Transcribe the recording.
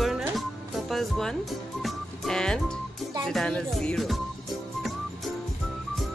Now, Papa's 1 and Zidane is 0.